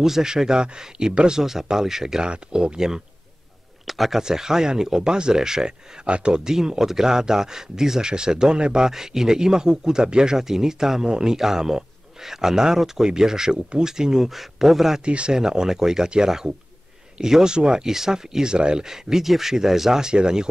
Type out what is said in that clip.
Uzeše ga i brzo zapališe grad ognjem. A kad se Hajani obazreše, a to dim od grada dizaše se do neba i ne imahu kuda bježati ni tamo ni amo. A narod koji bježaše u pustinju povrati se na one koji ga tjerahu. I Jozua i sav Izrael, vidjevši da je zasjeda njihova